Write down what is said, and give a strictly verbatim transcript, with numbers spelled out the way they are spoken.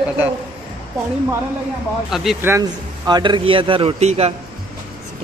पता। पानी मारने लगे बाहर। अभी फ्रेंड्स ऑर्डर किया था रोटी का।